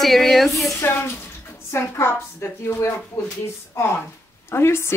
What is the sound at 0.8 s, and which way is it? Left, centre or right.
Speech, left.